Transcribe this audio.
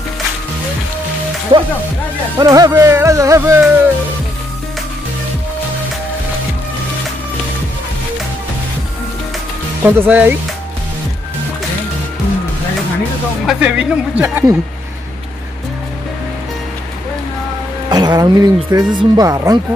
Gracias. Bueno, jefe, gracias, jefe. ¿Cuántas hay ahí? Se vino mucha. A la gran, miren ustedes, es un barranco.